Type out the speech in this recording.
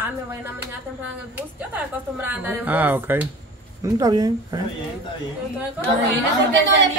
Ah, me voy en la mañana temprano en el bus. Yo estoy acostumbrada a andar en bus. Ah, ok. Está bien. Está bien, está bien. Yo estoy acostumbrada.